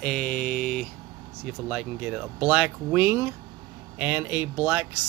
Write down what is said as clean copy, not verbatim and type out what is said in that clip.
a, see if the light can get it, a black wing and a black